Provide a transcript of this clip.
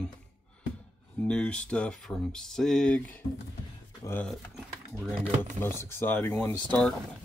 New stuff from SIG, but we're gonna go with the most exciting one to start.